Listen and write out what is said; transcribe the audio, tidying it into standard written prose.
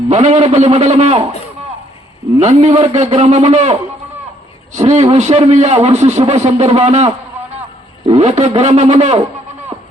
బనగానపల్లి మండలము నందివర్గ గ్రామములో శ్రీ హుషర్మియా ఉర్సు శుభ సందర్భాన ఏక గ్రామములో.